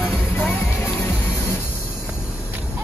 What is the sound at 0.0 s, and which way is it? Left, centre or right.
Music, left.